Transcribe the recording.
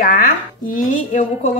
E eu vou colocar